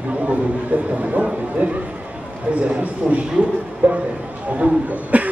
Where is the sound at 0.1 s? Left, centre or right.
Right.